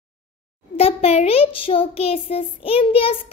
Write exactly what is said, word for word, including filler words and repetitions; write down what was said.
The parade showcases India's